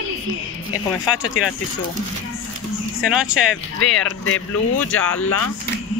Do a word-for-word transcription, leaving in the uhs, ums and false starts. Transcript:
E come faccio a tirarti su? Se no c'è verde, blu, gialla.